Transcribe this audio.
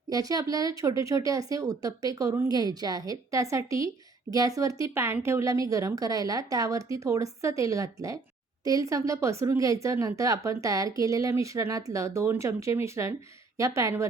याचे आपल्याला छोटे छोटे असे उत्तप्पे करून घ्यायचे आहेत. त्यासाठी गॅसवरती पॅन ठेवला मी गरम करायला, त्यावरती थोडंसं तेल घातलं आहे. तेल चांगलं पसरून घ्यायचं. नंतर आपण तयार केलेल्या मिश्रणातलं 2 चमचे मिश्रण या पॅनवर.